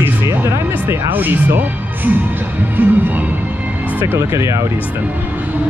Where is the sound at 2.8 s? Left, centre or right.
Right.